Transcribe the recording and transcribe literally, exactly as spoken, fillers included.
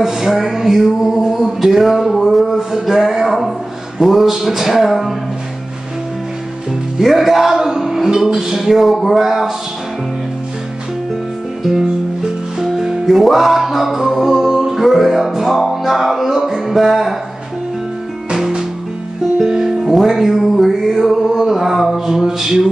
Anything you did worth a damn was pretend. You gotta loosen your grasp, your white-knuckled grip on not looking back. When you realize what you